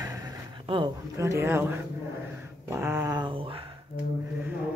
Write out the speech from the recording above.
Oh, bloody hell. Wow.